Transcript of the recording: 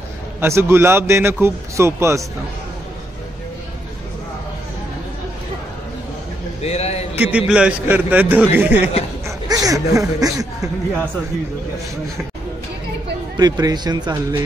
असं गुलाब देणं खूप सोपं असतं. किती ब्लश करतायत दोघे. प्रिपरेशन चाललंय.